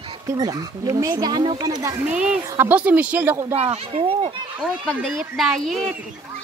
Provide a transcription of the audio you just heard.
Di wala mo. Lume, gaano ka na dami? Abo si Michelle dako dako. Oy, pag diet-diet.